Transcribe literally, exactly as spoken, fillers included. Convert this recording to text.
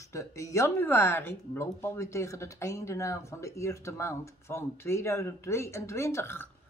Januari, we lopen alweer tegen het einde aan van de eerste maand van tweeduizend tweeëntwintig.